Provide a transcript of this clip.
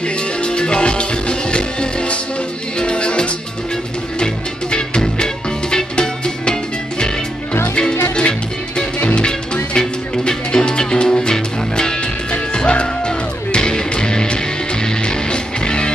Slowly melting.